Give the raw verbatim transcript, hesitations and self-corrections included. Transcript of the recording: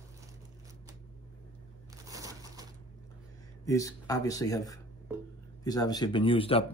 These obviously have, these obviously have been used up.